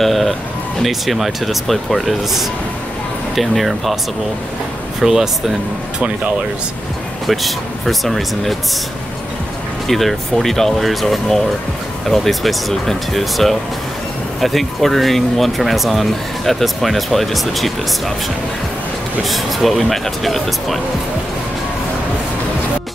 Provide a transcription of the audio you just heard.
An HDMI to DisplayPort is damn near impossible for less than $20, which for some reason it's either $40 or more at all these places we've been to. So I think ordering one from Amazon at this point is probably just the cheapest option, which is what we might have to do at this point.